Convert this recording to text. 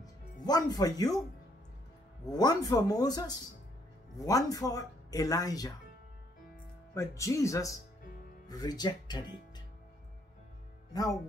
One for you, one for Moses, one for Elijah. But Jesus rejected it. Now,